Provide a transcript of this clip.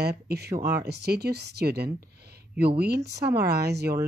If you are a studious student, you will summarize your